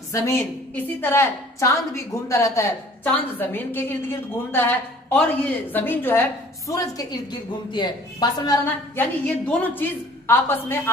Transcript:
जमीन। इसी तरह चांद भी घूमता रहता है, चांद जमीन के इर्द गिर्द घूमता है और ये जमीन जो है सूरज के इर्द गिर्द घूमती है। बात समझ में आ रहा ना? यानी ये दोनों चीज आपस में।